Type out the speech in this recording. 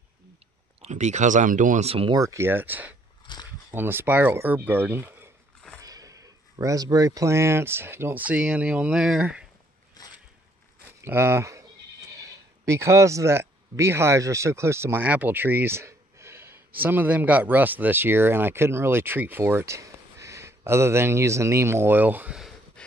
Because I'm doing some work yet on the spiral herb garden. Raspberry plants, don't see any on there. Because the beehives are so close to my apple trees, some of them got rust this year and I couldn't really treat for it other than using neem oil.